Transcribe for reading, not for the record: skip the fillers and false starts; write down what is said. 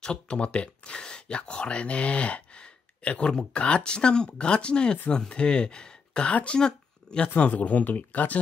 ちょっと待って。いや、これね、これもうガチなやつなんで、ガチなやつなんですよ、これ本当に。ガチな。